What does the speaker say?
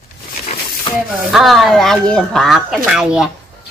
A Di Phật, cái này.